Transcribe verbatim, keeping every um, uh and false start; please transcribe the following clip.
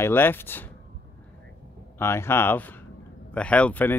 My left, I have the Helping.